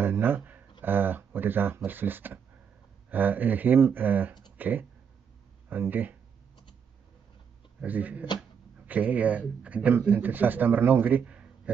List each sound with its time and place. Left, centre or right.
0.0 s speech: right
7.8 s speech: centre